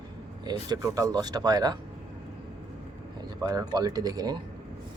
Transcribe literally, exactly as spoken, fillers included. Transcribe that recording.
এই হচ্ছে টোটাল দশটা পায়রা। এই যে পায়রার কোয়ালিটি দেখে নিন।